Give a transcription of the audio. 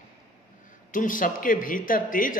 तुम सबके भीतर तेज।